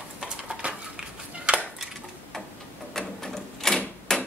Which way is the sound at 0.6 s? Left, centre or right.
Right.